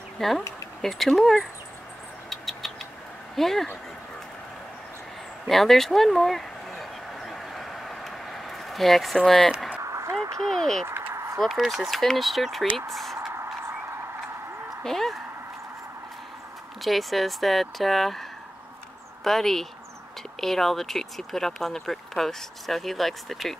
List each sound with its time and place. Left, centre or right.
0.2 s speech: centre
2.2 s mouse: centre
3.3 s speech: centre
5.5 s a sound: centre
9.8 s a sound: right
10.5 s speech: centre
10.9 s a sound: right
11.3 s speech: centre
13.8 s a sound: right
14.8 s speech: centre
16.8 s speech: centre
19.2 s speech: centre